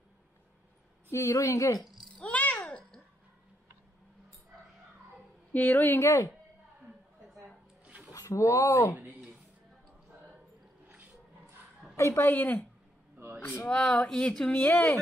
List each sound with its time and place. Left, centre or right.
1.1 s a woman's voice: left
1.4 s speech: left
1.8 s a child's voice: centre
2.1 s a sound: left
5.5 s speech: left
5.9 s speech: left
7.4 s a sound: right
8.1 s speech: left
8.9 s a woman's voice: right
10.9 s dog: right
12.0 s a woman's voice: left
12.3 s speech: left
13.7 s speech: centre
14.7 s speech: left